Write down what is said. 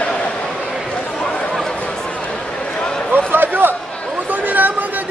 Ô Flávio, vamos dominar a manga.